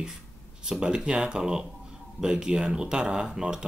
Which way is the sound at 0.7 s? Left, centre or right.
Centre.